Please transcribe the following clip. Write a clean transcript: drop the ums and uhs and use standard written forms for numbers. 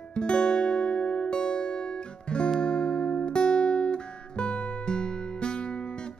(no speech)